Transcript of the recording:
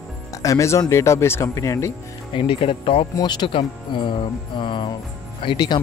Amazon database company అండి. And ఇక్కడ top most IT.